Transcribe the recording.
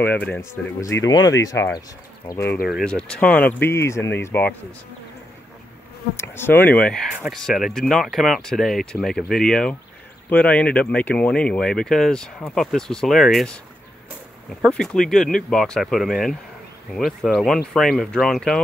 Evidence that it was either one of these hives, although there is a ton of bees in these boxes. So anyway, like I said, I did not come out today to make a video, but I ended up making one anyway because I thought this was hilarious. A perfectly good nuc box I put them in with one frame of drawn comb.